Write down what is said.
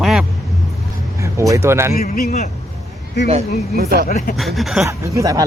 โอ้ยตัวนั้น นิ่งมาก พี่มึง มึง สัตว์แล้วเนี่ย มึงคือสายพันธุ์